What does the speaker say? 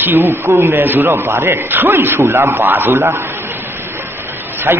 ရှိဘူး။ ကုန်တယ်ဆိုတော့ ဗါတဲ့ trade ဆိုလား ဘာဆိုလား ဆိုင်။